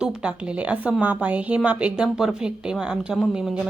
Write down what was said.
तूप टाकलेलं आहे. असं माप आहे. हे माप एकदम परफेक्ट आहे. आमच्या मम्मी म्हणजे.